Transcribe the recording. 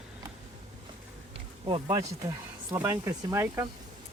От, бачите, слабенька сімейка.